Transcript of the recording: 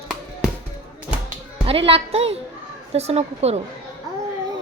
अरे लागतंय, तसं नको करू.